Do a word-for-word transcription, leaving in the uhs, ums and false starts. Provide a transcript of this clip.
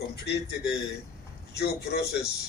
Complete the due process.